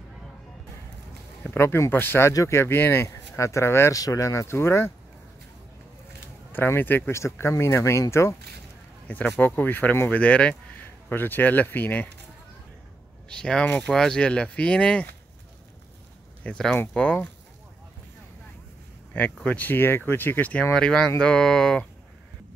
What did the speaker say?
È proprio un passaggio che avviene attraverso la natura tramite questo camminamento e tra poco vi faremo vedere cosa c'è alla fine. Siamo quasi alla fine e tra un po' eccoci, eccoci che stiamo arrivando.